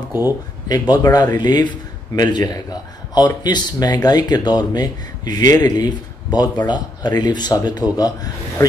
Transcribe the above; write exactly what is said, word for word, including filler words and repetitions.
को एक बहुत बड़ा रिलीफ मिल जाएगा और इस महंगाई के दौर में ये रिलीफ बहुत बड़ा रिलीफ साबित होगा। और।